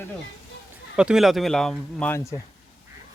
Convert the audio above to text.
ও তুমি লাও, তুমি লাও, মা আনছে।